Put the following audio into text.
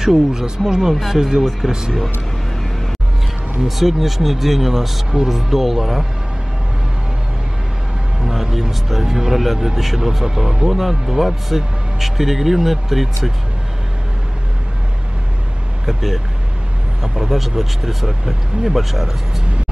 Что ужас, можно все сделать красиво. На сегодняшний день у нас курс доллара на 11 февраля 2020 года 24 гривны 30 копеек. А продажа 24,45. Небольшая разница.